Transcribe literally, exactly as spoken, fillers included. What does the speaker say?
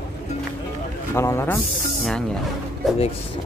Balonlar ham yangi. O'zbek.